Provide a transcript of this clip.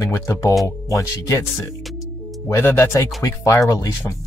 With the ball once she gets it. Whether that's a quick fire release from